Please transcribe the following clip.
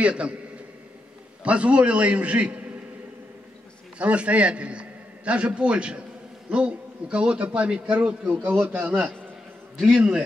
Позволила им жить самостоятельно. Даже Польша. Ну, у кого-то память короткая, у кого-то она длинная.